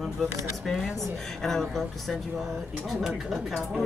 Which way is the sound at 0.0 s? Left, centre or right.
Centre.